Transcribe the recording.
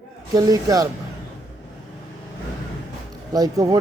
Kali carb.